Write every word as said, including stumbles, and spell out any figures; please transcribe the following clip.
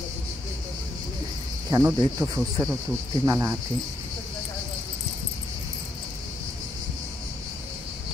Che hanno detto fossero tutti malati.